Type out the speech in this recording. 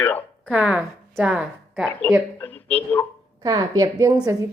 ดอก ค่ะ จ้า กะเปรียบ สถิติอยู่ ค่ะ เปรียบเบิ่งสถิ